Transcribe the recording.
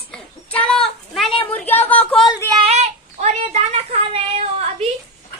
चलो, मैंने मुर्गियों को खोल दिया है और ये दाना खा रहे हो अभी।